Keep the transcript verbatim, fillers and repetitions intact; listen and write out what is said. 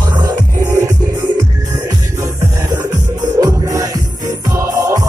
Українці.